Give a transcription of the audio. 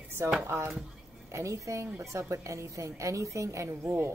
So, anything, what's up with anything? Anything and rule.